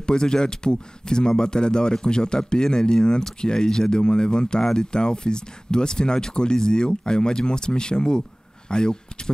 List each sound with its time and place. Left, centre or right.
0.0 s speech: centre